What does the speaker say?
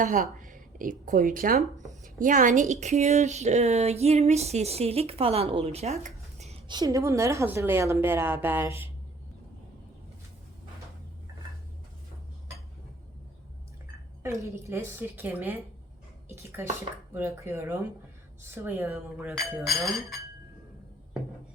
Daha koyacağım. Yani 220 cc'lik falan olacak. Şimdi bunları hazırlayalım beraber. Öncelikle sirkemi 2 kaşık bırakıyorum. Sıvı yağımı bırakıyorum.